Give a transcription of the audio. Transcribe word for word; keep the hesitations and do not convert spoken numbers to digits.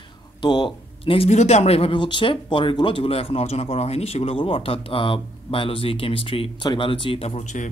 তো নেক্সট ভিডিওতে আমরা এভাবে হচ্ছে পরেরগুলো যেগুলো এখন আলোচনা করা হয়নি সেগুলো করবো, অর্থাৎ biology, chemistry, sorry biology, তারপর হচ্ছে।